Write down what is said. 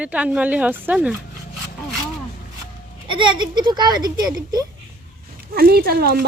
টান মারলে হচ্ছে না। এদিক দিয়ে ঢুকাও, এদিক দিয়ে, এদিক দিয়ে। আমি তো লম্বা।